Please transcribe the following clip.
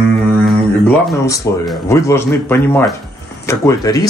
Главное условие. Вы должны понимать какой-то риск.